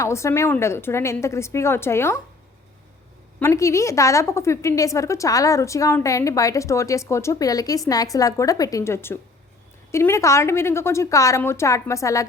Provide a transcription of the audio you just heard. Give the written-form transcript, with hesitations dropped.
అవసరమే ఉండదు. చూడండి ఎంత క్రిస్పీగా వచ్చాయో. మనకి ఇవి దాదాపు ఒక 15 డేస్ వరకు చాలా రుచిగా ఉంటాయండి. బయట స్టోర్ చేసుకోవచ్చు, పిల్లలకి స్నాక్స్ లాగా కూడా పెట్టించవచ్చు. దీని మీద కావాలంటే మీరు ఇంకా కొంచెం కారము, చాట్ మసాలా,